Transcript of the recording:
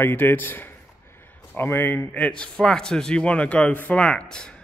Graded. I mean, it's flat as you want to go flat.